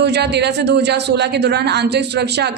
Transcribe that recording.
2013 से 2016 के दौरान आंतरिक सुरक्षा।